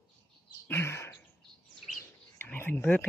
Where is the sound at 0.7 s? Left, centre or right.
Left.